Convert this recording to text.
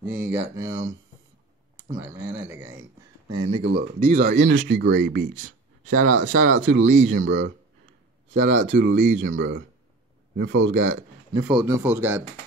You ain't got them. I'm like, man, that nigga ain't. Man, nigga, look. These are industry grade beats. Shout out to the Legion, bro. Shout out to the Legion, bro. Them folks got.